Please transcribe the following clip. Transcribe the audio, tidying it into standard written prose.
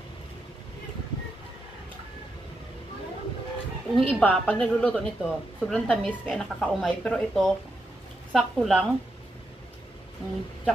Yung iba, pag nagluluto nito, sobrang tamis kaya nakakaumay. Pero ito, sakto lang.